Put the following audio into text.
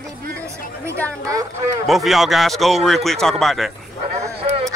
They beat us. We got them back. Both of y'all guys scored real quick. Talk about that.